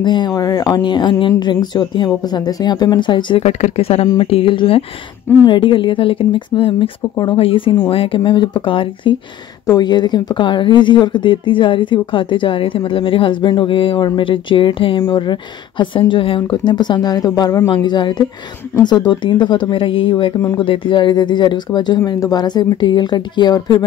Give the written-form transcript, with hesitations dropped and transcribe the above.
हैं और onion rings जो होती हैं वो पसंद है। सो यहाँ पे मैंने सारी चीज़ें कट करके सारा मटेरियल जो है रेडी कर लिया था। लेकिन मिक्स पकौड़ों का ये सीन हुआ है कि मैं जब पका रही थी तो ये देखिए मैं पका रही थी और देती जा रही थी, वो खाते जा रहे थे। मतलब मेरे हस्बैंड हो गए और मेरे जेठ हैं और हसन जो है उनको इतने पसंद आ रहे थे, वो बार बार मांगी जा रहे थे। सो 2-3 दफ़ा तो मेरा यही हुआ है कि मैं उनको देती जा रही देती जा रही। उसके बाद जो है मैंने दोबारा से मटीरियल कट किया और फिर।